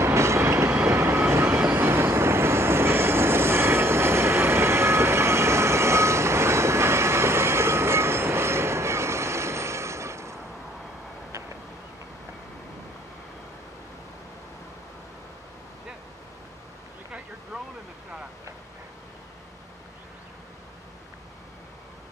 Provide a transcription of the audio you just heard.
Shit. You got your drone in the shot.